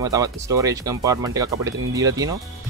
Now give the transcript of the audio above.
තවත් storage compartment එකක් අපිට එතනින් දීලා තියෙනවා.